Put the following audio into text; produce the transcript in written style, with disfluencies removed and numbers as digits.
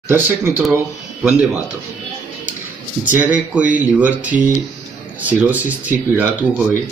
દર્શક મિત્રો, વંદે માતરમ. જ્યારે કોઈ લીવરથી સિરોસિસથી પીડાતું હોય.